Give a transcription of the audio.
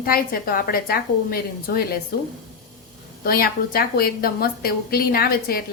થાય છે તો આપણે ચાકુ ઉમેરીને જોઈ લેશું. તો અહીંયા આપણું ચાકુ એકદમ મસ્ત એવું ક્લીન આવે છે એટલે.